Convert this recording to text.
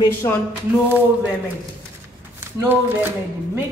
No remedy. No remedy. Make.